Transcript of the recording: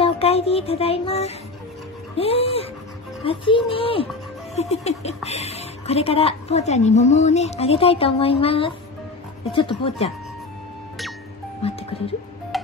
おかえり、ただいま。暑いね。これからぽーちゃんに桃をね、あげたいと思います。ちょっとぽーちゃん、待ってくれる？